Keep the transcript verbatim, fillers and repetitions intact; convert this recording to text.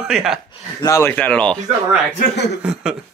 Yeah, not like that at all. He's not erect.